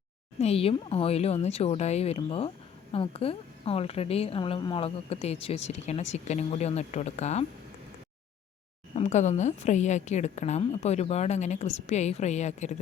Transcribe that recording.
നെയ്യും ഓയിലും ഒന്ന് ചൂടായി വരുമ്പോൾ നമുക്ക് ഓൾറെഡി നമ്മൾ മുളകൊക്കെ തേച്ച് വെച്ചിരിക്കുന്ന ചിക്കനും കൂടി ഒന്ന് ഇട്ട് കൊടുക്കാം. നമുക്കതൊന്ന് ഫ്രൈ ആക്കി എടുക്കണം. അപ്പോൾ ഒരുപാട് അങ്ങനെ ക്രിസ്പിയായി ഫ്രൈ ആക്കരുത്.